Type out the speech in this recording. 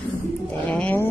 Then,